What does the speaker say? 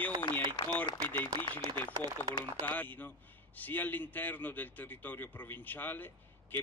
Ai corpi dei vigili del fuoco volontari sia all'interno del territorio provinciale che